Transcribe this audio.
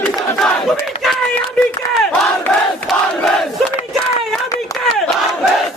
তুমি কে, আমি কে? তুমি কে, আমি কে?